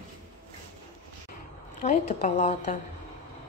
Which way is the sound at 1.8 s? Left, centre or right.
Left.